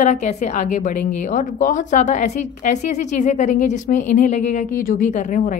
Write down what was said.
तरह कैसे आगे बढ़ेंगे, और बहुत ज़्यादा ऐसी ऐसी ऐसी चीज़ें करेंगे जिसमें इन्हें लगेगा कि ये जो भी कर रहे हैं वो राइट।